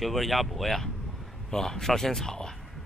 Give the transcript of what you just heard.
学问鸭脖呀，是吧？烧仙草啊。